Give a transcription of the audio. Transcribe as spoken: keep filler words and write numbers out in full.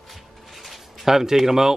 Haven't taken them out.